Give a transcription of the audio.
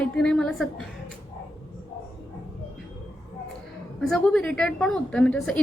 माहिती नाही मला असं खूप इरिटेट पण होतं, म्हणजे असं.